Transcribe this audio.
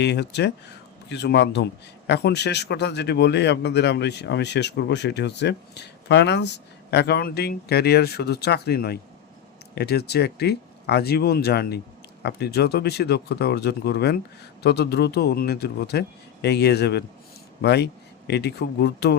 এই হচ্ছে কিছু মাধ্যম। এখন শেষ কথা যেটি বলে আপনাদের আমি শেষ করব, সেটি হচ্ছে finance accounting career শুধু চাকরি নয়, এটি হচ্ছে একটি আজীবন জার্নি। আপনি যত বেশি দক্ষতা অর্জন করবেন, তত দ্রুত উন্নতির পথে এগিয়ে যাবেন। ভাই, এটি খুব গুরুত্ব।